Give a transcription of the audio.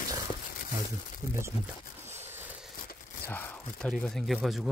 아주 끝내줍니다. 자, 울타리가 생겨가지고.